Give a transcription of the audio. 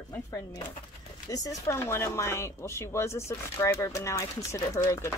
My friend Milk. This is from one of my, well, she was a subscriber, but now I consider her a good